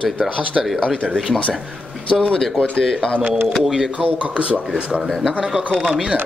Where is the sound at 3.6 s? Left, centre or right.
Centre.